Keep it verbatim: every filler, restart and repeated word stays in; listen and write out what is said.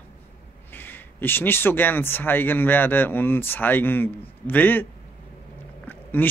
Ich nicht so gerne zeigen werde und zeigen will. Nicht.